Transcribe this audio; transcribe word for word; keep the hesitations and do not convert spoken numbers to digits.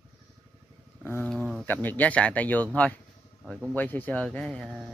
Uh, cập nhật giá xoài tại vườn thôi. Rồi cũng quay sơ sơ cái.